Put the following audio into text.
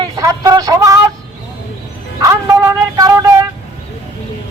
ছাত্র সমাজ আন্দোলনের কারণে।